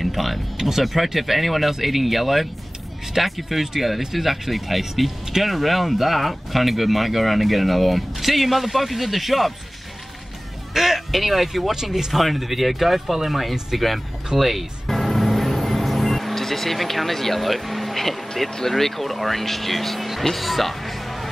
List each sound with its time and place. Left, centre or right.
0.0 s a sound: centre
0.6 s speech: centre
10.7 s speech: centre
11.7 s speech: centre
12.1 s speech: centre
14.3 s music: centre
18.7 s speech: centre